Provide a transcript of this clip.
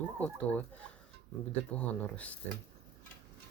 Сухо, то буде погано рости.